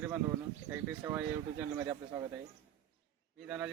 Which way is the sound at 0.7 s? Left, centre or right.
Centre.